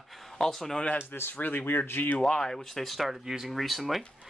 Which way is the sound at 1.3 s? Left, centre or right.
Left.